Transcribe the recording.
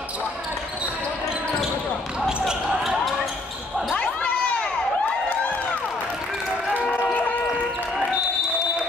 ナイスプレー。